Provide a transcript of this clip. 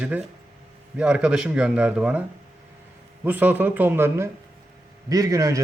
Bir arkadaşım gönderdi bana. Bu salatalık tohumlarını bir gün önce.